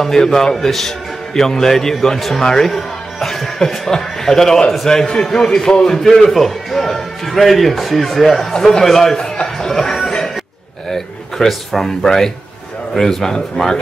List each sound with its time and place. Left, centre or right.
0.0 s a man's voice: centre
9.6 s music: centre
10.9 s a man's voice: centre